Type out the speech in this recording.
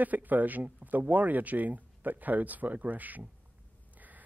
Version of the warrior gene that codes for aggression.